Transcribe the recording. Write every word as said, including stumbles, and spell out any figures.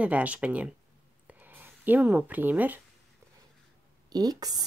Vežbanje. Imamo primjer x.